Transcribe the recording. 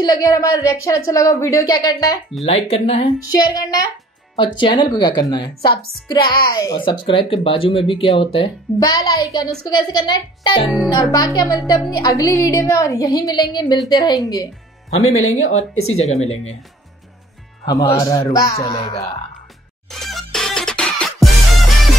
लगे और हमारा रिएक्शन अच्छा लगा, वीडियो क्या करना है? लाइक करना है, शेयर करना है और चैनल को क्या करना है? सब्सक्राइब। और सब्सक्राइब के बाजू में भी क्या होता है? बेल आइकन, उसको कैसे करना है? टन। और बाकी हम मिलते हैं अपनी अगली वीडियो में और यही मिलेंगे, मिलते रहेंगे। हम ही मिलेंगे और इसी जगह मिलेंगे। हमारा रूम चलेगा।